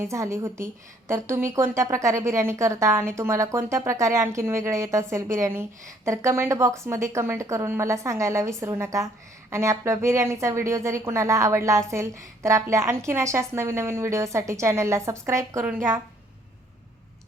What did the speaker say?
झाली होती. तर तुम्ही कोणत्या प्रकारे बिर्याणी करता आणि तुम्हाला कोणत्या प्रकारे आणखीन वेगळं येत असेल बिर्याणी, तर कमेंट बॉक्समध्ये कमेंट करून मला सांगायला विसरू नका. आणि आपला बिर्याणीचा व्हिडिओ जरी कुणाला आवडला असेल तर आपल्या आणखीन अशाच नवीन नवीन व्हिडिओसाठी चॅनलला सबस्क्राईब करून घ्या.